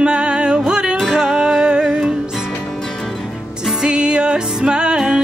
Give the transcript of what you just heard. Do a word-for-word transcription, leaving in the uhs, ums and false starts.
My wooden cars to see your smile.